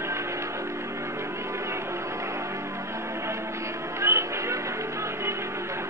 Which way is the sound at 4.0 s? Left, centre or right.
Right.